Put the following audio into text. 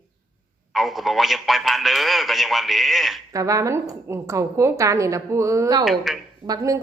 เอาก็บอกว่าอย่าปล่อยผ่านเด้อ ก็ยังว่าเด้ ก็ว่ามันเข้าโครงการนี่ล่ะปู่เอ้ย เก้า บัก